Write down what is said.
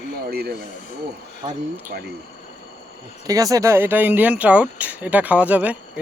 ঠিক আছে, এটা ইন্ডিয়ান ট্রাউট, এটা খাওয়া যাবে।